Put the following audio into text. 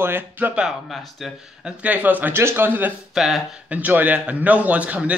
The Battlemaster. And today, folks, I just gone to the fair, enjoyed it, and no one's coming this.